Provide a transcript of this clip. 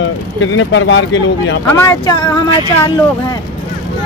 कितने परिवार के लोग यहाँ पर? हमारे चार लोग हैं।